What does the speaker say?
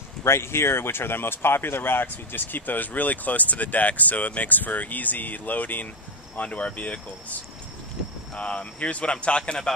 Right here, which are their most popular racks, we just keep those really close to the deck so it makes for easy loading onto our vehicles. Here's what I'm talking about.